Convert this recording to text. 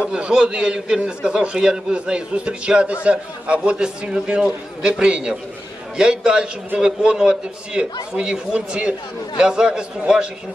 Жодної я людини не сказав, що я не буду з нею зустрічатися або десь цю людину не прийняв. Я й далі буду виконувати всі свої функції для захисту ваших.